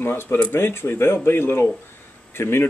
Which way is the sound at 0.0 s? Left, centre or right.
Left.